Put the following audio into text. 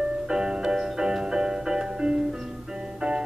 (no speech)